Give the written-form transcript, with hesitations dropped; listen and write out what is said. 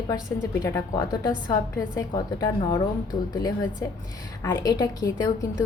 পারছেন যে পিঠাটা কতটা সফট হয়েছে, কতটা নরম তুলতুলে হয়েছে। আর এটা খেতেও কিন্তু